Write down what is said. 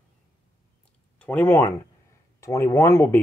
21. 21 will be